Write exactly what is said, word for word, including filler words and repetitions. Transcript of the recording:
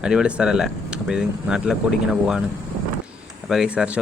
അടിപൊളി സ്ഥലമല്ലേ? അപ്പോൾ ഇത് നാട്ടിലെ കൂടി ഇങ്ങനെ പോവാണ്. അപ്പോൾ ഗൈസ്, ഹർഷ.